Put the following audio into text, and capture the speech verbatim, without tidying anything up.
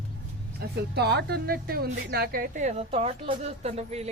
అసలు తోట ఉన్నట్టే ఉంది నాకైతే, ఏదో తోటలో చూస్తున్న ఫీలింగ్.